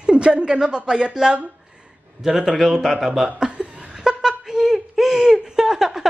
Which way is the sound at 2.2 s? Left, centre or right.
Centre.